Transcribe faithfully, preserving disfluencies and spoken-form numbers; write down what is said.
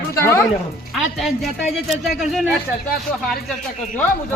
હા, તમે નીકળો. આ ચ- જતા જે ચર્ચા કરશો ને. ચર્ચા તો સારી ચર્ચા કરજો હો. હું.